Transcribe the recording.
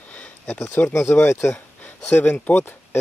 Этот сорт называется Seven Pot.